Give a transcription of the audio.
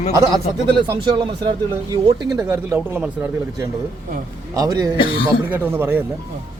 അത് സത്യത്തിൽ സംശയമുള്ള മത്സരാർത്ഥികൾ, ഈ വോട്ടിങ്ങിന്റെ കാര്യത്തിൽ ഡൗട്ടുള്ള മത്സരാർത്ഥികളൊക്കെ ചെയ്യേണ്ടത് അവർ പബ്ലിക്കായിട്ട് വന്ന് പറയല്ല.